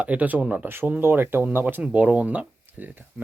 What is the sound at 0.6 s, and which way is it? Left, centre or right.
Speech, right.